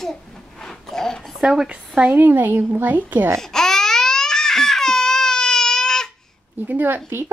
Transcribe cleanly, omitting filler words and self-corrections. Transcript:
So exciting that you like it. You can do it. Beep.